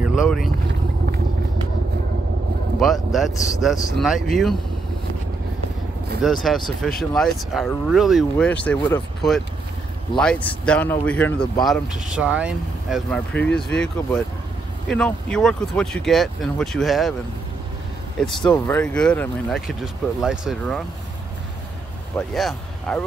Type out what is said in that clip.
You're loading. But that's the night view. It does have sufficient lights. I really wish they would have put lights down over here into the bottom to shine as my previous vehicle, but you know, you work with what you get and what you have, and it's still very good. I mean, I could just put lights later on, but yeah, I